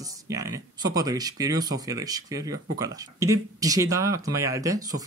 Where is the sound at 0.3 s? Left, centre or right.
Centre.